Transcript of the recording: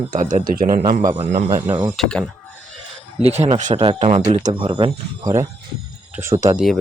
তাদের দুজনের নাম, বাবার নাম, মায়ের নাম এবং ঠিকানা লিখে নকশাটা একটা মাদুলিতে ভরবেন। ভরে একটা সুতা দিয়ে।